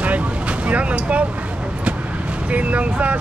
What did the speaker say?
来，一人两包，一两三。